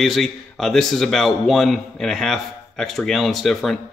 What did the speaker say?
This is about 1.5 extra gallons different.